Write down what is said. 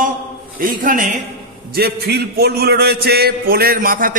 এইখানে যে ফিল্ড পোলগুলো রয়েছে, পোলের মাথাতে।